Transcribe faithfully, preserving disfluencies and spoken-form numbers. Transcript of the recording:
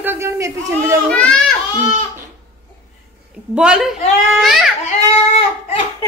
मैं पीछे में जाऊँ। बोल।